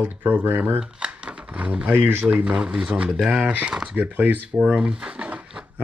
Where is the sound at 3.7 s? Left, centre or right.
Centre.